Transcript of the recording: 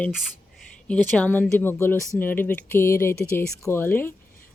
Friends. ఇంకా చామంతి మొగ్గలు వస్తున్నాయి కాబట్టి వీటి కేర్ అయితే చేసుకోవాలి.